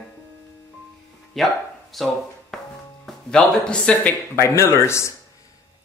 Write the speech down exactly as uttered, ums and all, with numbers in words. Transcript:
Yep, so Velvet Pacific by Miller's.